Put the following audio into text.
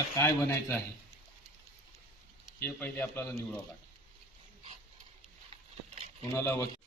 काय बनायचं आहे हे पहिले आपल्याला निवडावं लागेल. कुणाला.